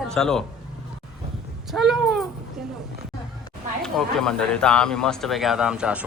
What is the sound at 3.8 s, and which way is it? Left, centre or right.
Speech, centre.